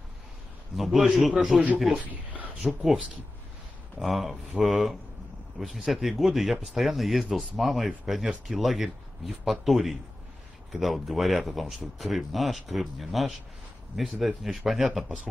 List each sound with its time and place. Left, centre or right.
0.7 s speech: centre
2.0 s speech: right
2.6 s speech: centre
4.0 s speech: centre